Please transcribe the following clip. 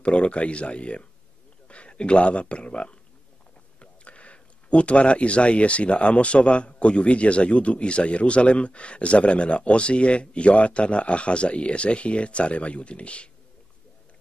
Proroka Izaije. Glava prva. Utvara Izaije sina Amosova, koju vidje za Judu i za Jeruzalem, za vremena Ozije, Joatana, Ahaza i Ezehije, careva Judinih.